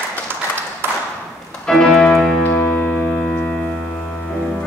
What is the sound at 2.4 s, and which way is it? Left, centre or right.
Music, left.